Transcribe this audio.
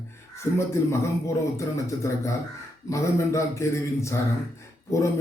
சிம்மத்தில் மகம் பூரம் உத்தர நட்சத்திரக்கால். மகம் என்றால் கேதுவின் சாரம், பூரம்.